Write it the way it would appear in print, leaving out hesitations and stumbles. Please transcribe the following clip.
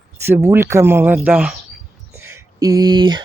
Цибулька молода. І